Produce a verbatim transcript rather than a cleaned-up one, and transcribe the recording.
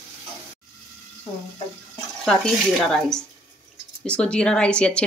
साथ ही जीरा राइस, इसको जीरा राइस ही अच्छे।